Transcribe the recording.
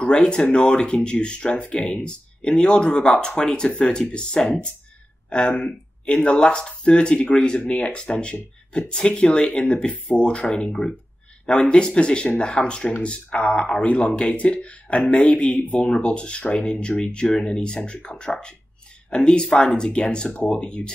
Greater Nordic-induced strength gains in the order of about 20 to 30% in the last 30 degrees of knee extension, particularly in the before training group. Now, in this position, the hamstrings are elongated and may be vulnerable to strain injury during an eccentric contraction. And these findings again support the